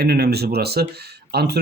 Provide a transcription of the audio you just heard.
En önemlisi burası.